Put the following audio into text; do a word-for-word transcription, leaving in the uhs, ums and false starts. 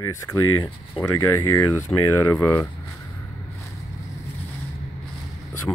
Basically, what I got here is it's made out of uh, some